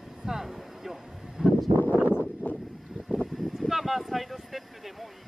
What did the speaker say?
3、4、8、8。そこはまあサイドステップでもいい。